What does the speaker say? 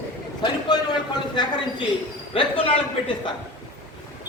చనిపోయిన వాళ్ళ కళ్ళు సేకరించి బ్రతుకున్న వాళ్ళకి పెట్టిస్తారు.